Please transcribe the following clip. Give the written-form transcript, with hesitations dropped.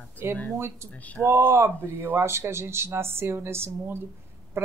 É né? muito É chato. Pobre. Eu acho que a gente nasceu nesse mundo.